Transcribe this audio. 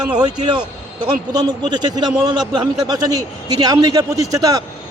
হয়েছিল, তখন প্রধান উপদেষ্টা ছিল মৌলানা আব্দুল হামিদ ভাসানী, তিনি আওয়ামী লীগের প্রতিষ্ঠাতা।